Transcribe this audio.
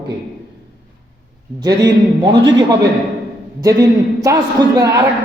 যেদিন মনোযোগী হবেন, যেদিন চান্স খুঁজবেন আরেক।